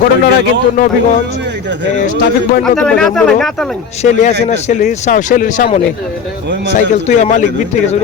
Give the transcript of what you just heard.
ঘটনাটা কিন্তু Nabiganj traffic point নতুন বাজার মোড়, শেলি আছে না, শেলির সামনে সাইকেল তুই মালিক বিক্রি গেছে।